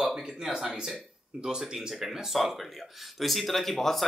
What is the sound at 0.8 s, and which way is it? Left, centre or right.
Speech, centre.